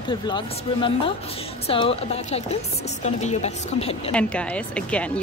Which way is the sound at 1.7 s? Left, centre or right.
Left.